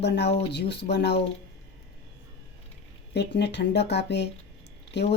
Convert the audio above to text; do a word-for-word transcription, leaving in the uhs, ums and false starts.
બનાવો, જ્યુસ બનાવો, પેટને ઠંડક આપે તેવો.